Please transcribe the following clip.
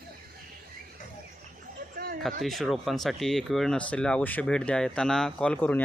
खात्रीशीर रोपांसाठी एक वेळ नर्सरीला अवश्य भेट द्या. येताना कॉल करून या.